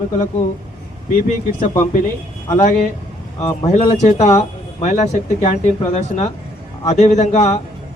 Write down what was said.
కార్మికులకు PP kits పంపిణీ, అలాగే మహిళల చేత మహిళా శక్తి క్యాంటీన్ ప్రదర్శన, అదేవిధంగా.